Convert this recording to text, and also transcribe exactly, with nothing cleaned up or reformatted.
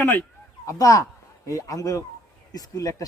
নাই। আব্বা, এই আমাদের স্কুলে একটা।